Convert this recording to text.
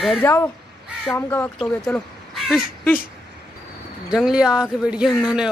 घर जाओ, शाम का वक्त हो गया, चलो। फिश फिश जंगली आके बैठ गए उन्होंने।